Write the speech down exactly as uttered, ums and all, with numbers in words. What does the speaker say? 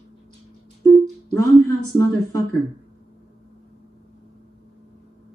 Wrong house, motherfucker.